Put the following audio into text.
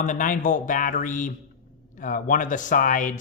On the 9-volt battery, one of the sides.